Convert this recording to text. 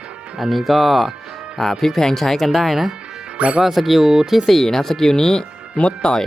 อันนี้ก็ พลิกแพลงใช้กันได้นะ แล้วก็ skill ที่ 4 นะครับ skill นี้มดต่อย